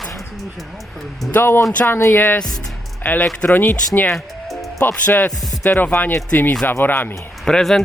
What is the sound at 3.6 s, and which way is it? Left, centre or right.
Speech, left.